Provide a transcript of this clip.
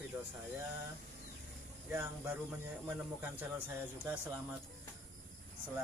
Video saya. Yang baru menemukan channel saya juga, selamat.